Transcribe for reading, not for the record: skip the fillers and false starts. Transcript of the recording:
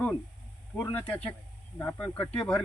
पूर्ण त्याचे आपण कट्टे भरले.